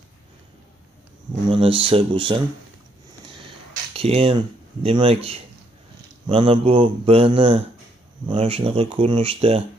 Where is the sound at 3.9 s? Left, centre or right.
Right.